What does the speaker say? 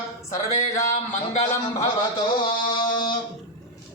సర్వేషాం మంగళం భవతు.